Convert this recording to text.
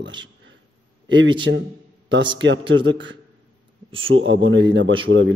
Ev için DASK yaptırdık. Su aboneliğine başvurabilir.